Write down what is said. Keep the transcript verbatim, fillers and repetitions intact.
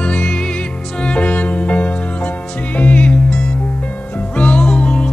Turn into the tear that rolls.